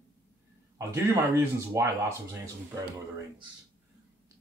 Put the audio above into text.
I'll give you my reasons why Last of Us will be better than Lord of the Rings.